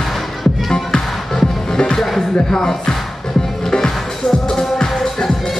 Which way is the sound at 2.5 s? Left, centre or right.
Centre.